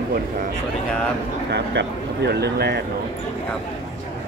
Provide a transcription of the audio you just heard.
พลครับ สวัสดีครับ ครับกับภาพยนตร์เรื่องแรกเนาะ ครับ